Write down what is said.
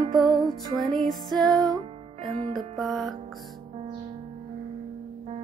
20 still in the box.